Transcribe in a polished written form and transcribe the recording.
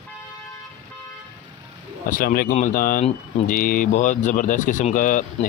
अस्सलाम वालेकुम मुल्तान जी, बहुत ज़बरदस्त किस्म का।